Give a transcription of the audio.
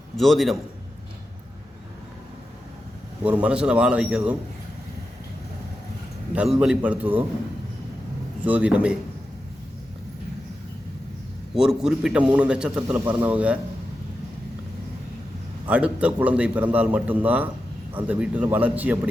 ஜோதிடம் ஒரு மனுஷனை வாழ வைக்கிறதும் நல்வழிப்படுத்துவதும் ஜோதிடமே. ஒரு குறிப்பிட்ட 3 நட்சத்திரத்தில் பிறந்தவங்க அடுத்த குழந்தை பிறந்தால் மட்டும்தான் அந்த வீட்டில் வளர்ச்சி. அப்படி.